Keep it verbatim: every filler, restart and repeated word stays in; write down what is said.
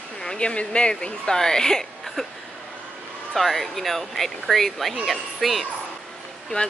I give him his medicine, he started, started, you know, acting crazy, like he ain't got no sense. You wanna